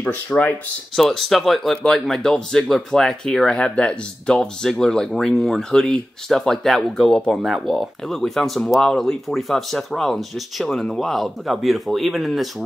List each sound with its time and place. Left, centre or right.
0.0 s speech: centre
0.9 s speech: centre